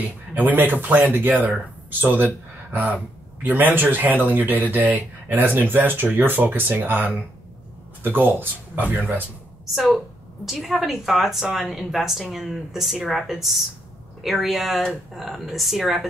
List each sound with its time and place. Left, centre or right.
0.3 s speech: right
9.7 s a woman's voice: centre